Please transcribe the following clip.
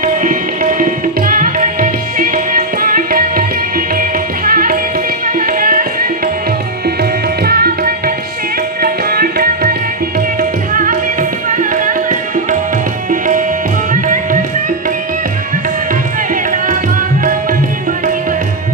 ಪಾವನ ಕ್ಷೇತ್ರ ಪಾಂಡವರಣಿಗೆ ಧಾವಿಸಿ ಬಂದವನು. ಪಾವನ ಕ್ಷೇತ್ರ ಪಾಂಡವರಣಿಗೆ ಧಾವಿಸಿ ಬಂದವನು. ಭುವನ ತಪಸ್ವಿಯ ದೋಷವ ಕಳೆದ ಮಹಾಮಹಿಮನಿವನು.